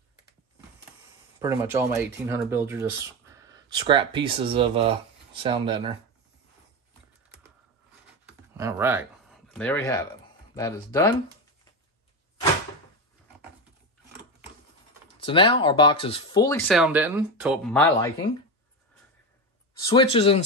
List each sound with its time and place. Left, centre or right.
1.4 s speech: centre
8.5 s speech: centre
15.1 s speech: centre
19.8 s speech: centre